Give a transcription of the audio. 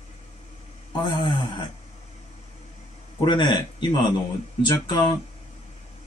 はいはいはいはい。これね、今若干、